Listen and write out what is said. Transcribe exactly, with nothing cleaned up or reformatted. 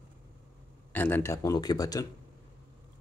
and then tap on OK button.